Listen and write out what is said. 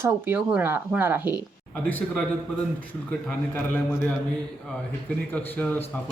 उपयोग होणार आहे. अधीक्षक राज्य उत्पादन शुल्क ठाणे कार्यालयामध्ये आम्ही हिरकणी कक्ष स्थापन.